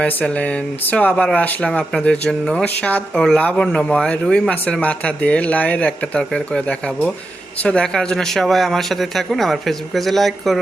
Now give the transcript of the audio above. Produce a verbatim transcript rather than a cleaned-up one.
Channel. So আবারও আসলাম আপনাদের জন্য স্বাদ ও লাবণ্যময় রুই মাছের মাথা দিয়ে লাইয়ের একটা তরকারি করে দেখাবো। সো দেখার জন্য সবাই আমার সাথে থাকুন, আমার ফেসবুক পেজে লাইক করুন।